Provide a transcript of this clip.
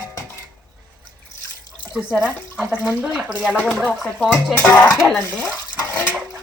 చూసారా, అంతకుముందు ఇప్పుడు ఎలాగుందో ఒకసారి పోస్ట్ చేసి బ్యాక్ వెళ్ళండి.